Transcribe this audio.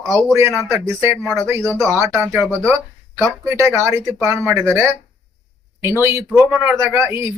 ಅವ್ರು ಏನಂತ ಡಿಸೈಡ್ ಮಾಡೋದು ಇದೊಂದು ಆಟ ಅಂತ ಹೇಳ್ಬೋದು. ಕಂಪ್ಲೀಟ್ ಆಗಿ ಆ ರೀತಿ ಪ್ಲಾನ್ ಮಾಡಿದ್ದಾರೆ. ಇನ್ನು ಈ ಪ್ರೋಮೋ ನೋಡಿದಾಗ ಈ.